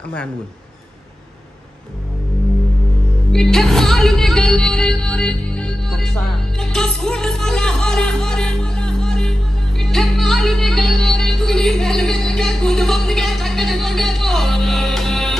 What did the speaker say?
Man luôn. Không xa.